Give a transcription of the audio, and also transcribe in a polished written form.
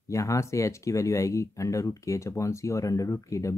यहाँ से एच की वैल्यू आएगी under root KH upon C और under root KW।